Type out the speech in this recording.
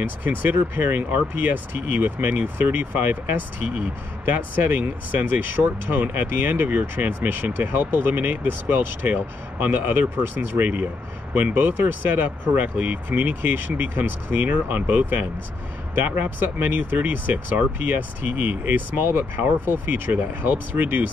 Consider pairing RPSTE with menu 35 STE. That setting sends a short tone at the end of your transmission to help eliminate the squelch tail on the other person's radio. When both are set up correctly, communication becomes cleaner on both ends. That wraps up menu 36, RPSTE, a small but powerful feature that helps reduce